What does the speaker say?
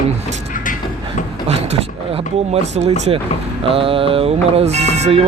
Або мер столиці, у мера.